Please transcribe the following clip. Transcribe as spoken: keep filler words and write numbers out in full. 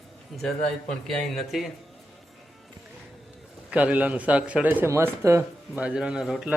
જરાય પણ ક્યાંય નથી. કારેલાનું શાક ચડે છે મસ્ત, બાજરાના રોટલા.